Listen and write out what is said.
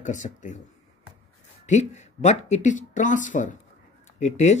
कर सकते हो, ठीक, but it is transfer, it is।